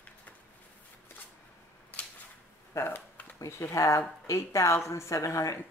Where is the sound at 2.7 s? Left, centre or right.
Left.